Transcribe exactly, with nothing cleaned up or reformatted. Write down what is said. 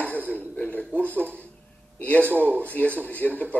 El, el recurso, y eso sí es suficiente para